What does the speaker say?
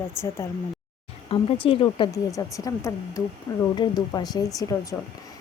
যাচ্ছে তার মধ্যে। আমরা যে রোডটা দিয়ে যাচ্ছিলাম তার রোডের দুপাশেই ছিল জল।